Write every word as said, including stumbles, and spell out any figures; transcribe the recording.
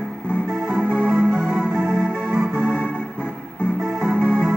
(no speech)